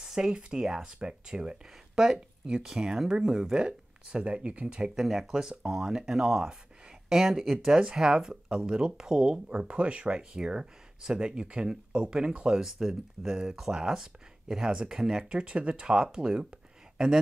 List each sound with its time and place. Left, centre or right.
0.0 s speech: centre